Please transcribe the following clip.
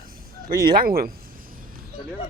ไปอีทั้งพุ่น